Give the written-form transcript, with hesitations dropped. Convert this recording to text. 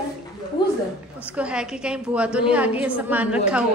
उसको है कि कहीं बुआ तो नहीं आ गई है, सामान रखा हुआ।